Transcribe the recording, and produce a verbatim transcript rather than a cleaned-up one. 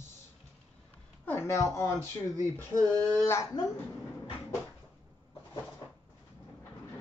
All right, now on to the Platinum.